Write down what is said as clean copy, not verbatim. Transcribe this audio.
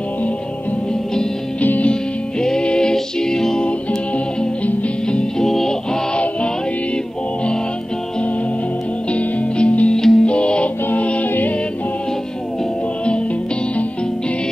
ʻE Siuna, ko ʻAlaimoana, toka he mafua.